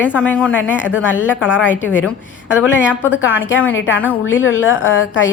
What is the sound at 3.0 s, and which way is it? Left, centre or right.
A woman's voice, left.